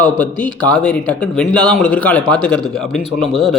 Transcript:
பற்றி காவேரி டக்குன்னு வெண்ணிலா தான் உங்களுக்கு இருக்காளே பார்த்துக்கிறதுக்கு அப்படின்னு சொல்லும்போது.